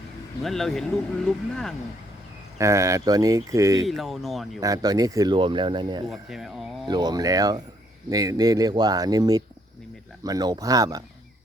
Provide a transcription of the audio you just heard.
เหมือนเราเห็นรูปร่าง ตัวนี้คือ ที่เรานอนอยู่ ตัวนี้คือรวมแล้วนะเนี่ย รวมใช่ไหมอ๋อ รวมแล้วนี่เรียกว่านิมิต นิมิตละ มโนภาพอ่ะ